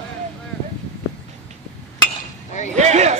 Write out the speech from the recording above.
There you go.